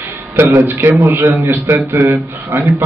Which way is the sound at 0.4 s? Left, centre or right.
Right.